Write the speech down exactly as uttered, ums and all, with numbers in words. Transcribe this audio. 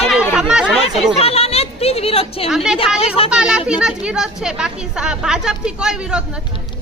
સમાજ રૂપાલાને જ વિરોધ છે. અમને ખાલી રૂપાલાથી જ વિરોધ છે, બાકી ભાજપથી કોઈ વિરોધ નથી.